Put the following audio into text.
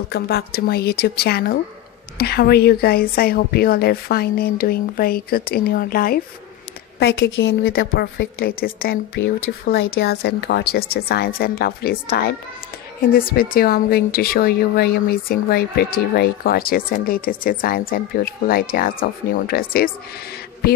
Welcome back to my YouTube channel. How are you guys? I hope you all are fine and doing very good in your life. Back again with the perfect latest and beautiful ideas and gorgeous designs and lovely style. In this video, I'm going to show you very amazing, very pretty, very gorgeous and latest designs and beautiful ideas of new dresses.